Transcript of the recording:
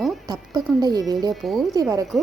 తప్పకుండా ఈ వీడియో పూర్తి వరకు.